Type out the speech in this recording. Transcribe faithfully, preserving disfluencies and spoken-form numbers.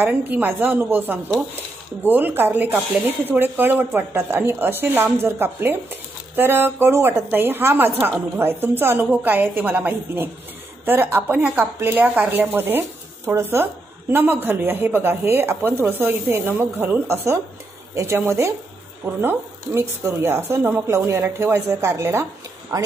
कारण की माझा अनुभव सांगतो, गोल कारले कापल्याने ते थोडे कडवट वाटतात आणि असे लांब जर कापले तर कडू वाटत नाही. हा माझा अनुभव आहे, तुमचा अनुभव काय आहे ते मला माहिती नाही. तर आपण ह्या कापलेल्या कारल्यामध्ये थोडंसं नमक घालूया. हे बघा, हे आपण थोडंसं इथे नमक घालून असं याच्यामध्ये पूर्ण मिक्स करूया. असं नमक लावून याला ठेवायचं आहे कारल्याला. आणि